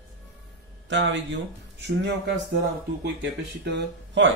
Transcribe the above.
તો આવી ગયું, શૂન્ય અવકાશ ધરાવતું કોઈ કેપેસિટર હોય.